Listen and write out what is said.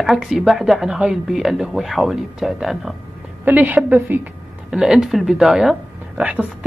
بالعكس يبعده عن هاي البيئة اللي هو يحاول يبتعد عنها. فاللي يحبه فيك إن أنت في البداية راح تستطيع.